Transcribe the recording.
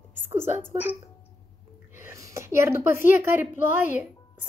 Scuzați, vă rog. Iar după fiecare ploaie